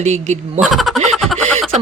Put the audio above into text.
Ligid mo. Sa